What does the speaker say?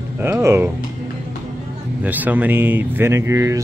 Oh, there's so many vinegars.